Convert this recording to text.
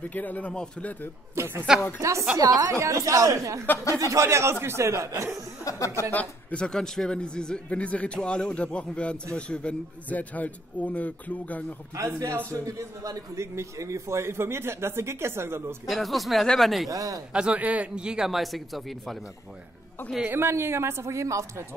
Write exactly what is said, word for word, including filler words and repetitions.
Wir gehen alle nochmal auf Toilette. Lass das sauer. Das ja, ja, das glaube ich ja. Wie sich heute herausgestellt hat. Ist auch ganz schwer, wenn diese, wenn diese Rituale unterbrochen werden. Zum Beispiel, wenn Zed halt ohne Klogang noch auf die Bühne Also es wäre auch schön gewesen, wenn meine Kollegen mich irgendwie vorher informiert hätten, dass der Gig gestern langsam losgeht. Ja, das wussten wir ja selber nicht. Also äh, einen Jägermeister gibt es auf jeden Fall immer vorher. Okay, immer ein Jägermeister vor jedem Auftritt.